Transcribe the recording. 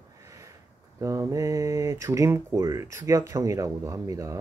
그 다음에 줄임꼴, 축약형이라고도 합니다.